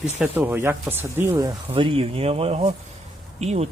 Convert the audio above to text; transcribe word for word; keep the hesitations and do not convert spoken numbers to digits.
Після того, як посадили, вирівнюємо його і.